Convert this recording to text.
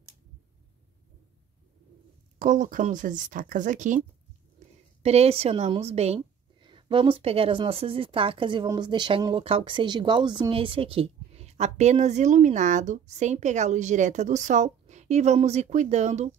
Colocamos as estacas aqui, pressionamos bem. Vamos pegar as nossas estacas e vamos deixar em um local que seja igualzinho a esse aqui, apenas iluminado, sem pegar a luz direta do sol, e vamos ir cuidando.